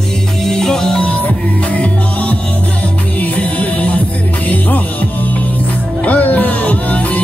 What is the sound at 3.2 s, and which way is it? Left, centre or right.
Music, left.